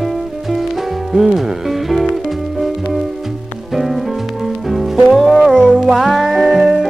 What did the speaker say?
For a while.